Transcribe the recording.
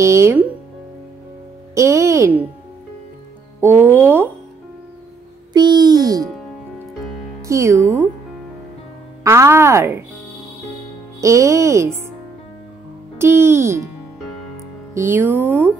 M N O P Q R S T U.